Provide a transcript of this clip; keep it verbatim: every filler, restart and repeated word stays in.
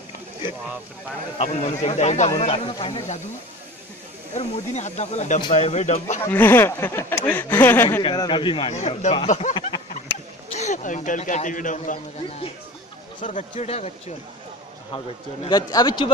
आपण म्हणू एकदा एकदा म्हणू. जादू. अरे, मोदीने हात दाखवला. डब्बा आहे भाई, डब्बा. डब्बा, अंकल का टीव्ही डब्बा. सर, गच्चीवर ठेवा, गच्चीवर. हा, गच्चीवर. गच- अबे चुप.